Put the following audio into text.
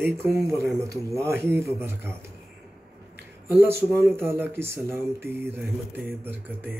अलैकुम वरहमतुल्लाहि वबरकातुहू। अल्लाह सुब्हानहू व तआला की सलामती, रहमतें, बरकतें।